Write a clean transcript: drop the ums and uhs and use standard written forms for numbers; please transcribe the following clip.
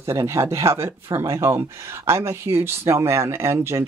It and had to have it for my home. I'm a huge snowman and